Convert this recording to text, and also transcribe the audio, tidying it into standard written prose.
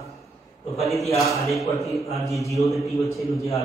તો ફરીથી આ આલેખ પરથી આ જે 0 થી ટી વચ્ચેનું જે.